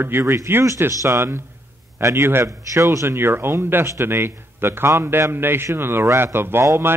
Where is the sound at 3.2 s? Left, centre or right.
Right.